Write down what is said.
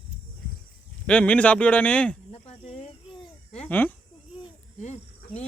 ஏ மீன் சாப்பிடுவியாடா நீ? என்னப்பா அது? ம்? நீ.